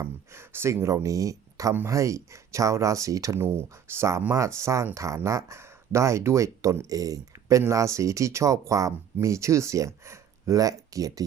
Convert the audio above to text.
สิ่งเหล่านี้ทำให้ชาวราศีธนูสามารถสร้างฐานะได้ด้วยตนเอง เป็นราศีที่ชอบความมีชื่อเสียง และเกียรติ